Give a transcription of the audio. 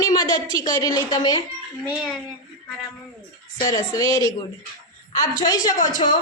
મદદથી કરેલી તમે? મેં અને મારા મમ્મી. સરસ, વેરી ગુડ. આપ જોઈ શકો છો.